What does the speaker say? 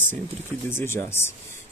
Sempre que desejasse.